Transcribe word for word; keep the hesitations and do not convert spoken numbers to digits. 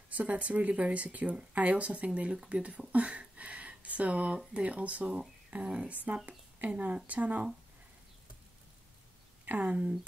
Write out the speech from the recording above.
So that's really very secure. I also think they look beautiful. So they also uh, snap in a channel, and